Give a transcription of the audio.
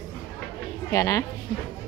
เดี๋ยวนะ